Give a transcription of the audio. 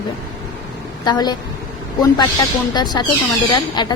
তাহলে কোন পার্টটা কোনটার সাথে তোমাদের আর অ্যাটাচ।